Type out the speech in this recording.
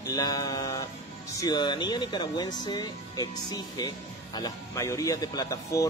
La ciudadanía nicaragüense exige a las mayorías de plataformas.